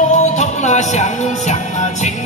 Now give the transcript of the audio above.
通啊，想想啊，情。